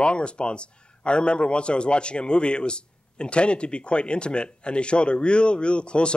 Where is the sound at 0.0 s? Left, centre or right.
Left.